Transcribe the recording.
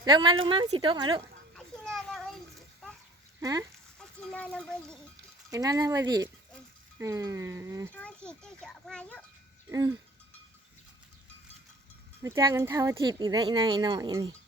ลงมา ลงมา มันสิตกอ่ะลูก ฮะ ไปนอนนำบ่ดี มาจ้างเงินเท่าอาทิตย์อีกแล้ว อีนางอีน้อยนี่